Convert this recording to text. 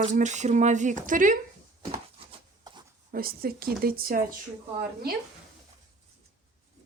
Розмір фірма Вікторі. Ось такі дитячі гарні.